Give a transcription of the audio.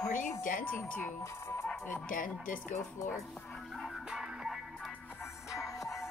What are you dancing to? The disco floor?